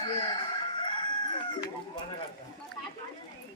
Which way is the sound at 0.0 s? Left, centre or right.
Centre.